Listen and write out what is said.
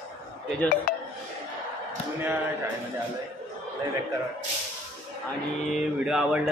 तेजस. जुन्या शाळेमध्ये आलोय, लय बेकार वाटतं. आणि व्हिडिओ आवडला.